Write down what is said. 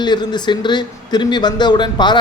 இருந்து சென்று திரும்பி வந்தவுடன்.